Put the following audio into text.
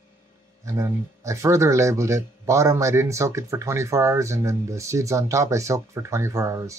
And then I further labeled it. Bottom, I didn't soak it for 24 hours, and then the seeds on top, I soaked for 24 hours.